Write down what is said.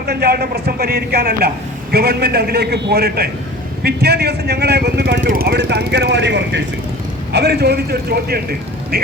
25 ആളുടെ പ്രശ്നം പരിഹരിക്കാനല്ല, ഗവൺമെന്റ് അതിലേക്ക് പോരട്ടെ. പിറ്റേ ദിവസം ഞങ്ങളെ വന്ന് കണ്ടു അവിടുത്തെ അംഗനവാടി വർക്കേഴ്സ്. അവർ ചോദിച്ചൊരു ചോദ്യമുണ്ട്.